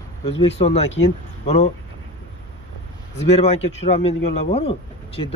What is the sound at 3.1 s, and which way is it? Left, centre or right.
A man's voice, left.